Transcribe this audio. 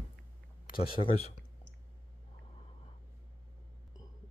자, 시작하시죠.